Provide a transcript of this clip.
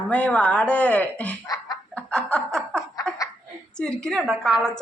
അമ്മേ വാടേ. ചിരിക്കണുണ്ടോ?